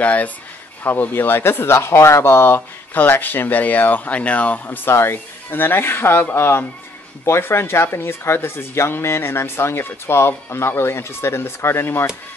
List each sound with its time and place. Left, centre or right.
0.0 s speech: left
3.0 s speech: left
4.9 s speech: left